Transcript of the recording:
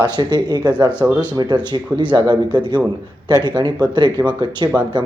500 ते 1000 चौरस मीटरची खुली जागा विकत घेऊन त्या ठिकाणी पत्रे किंवा कच्चे बांधकाम.